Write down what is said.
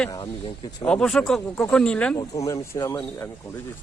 হ্যাঁ, আমি ব্যাংকে ছিলাম। অবসর কখন নিলেন? প্রথমে আমি ছিলাম, আমি কলেজে।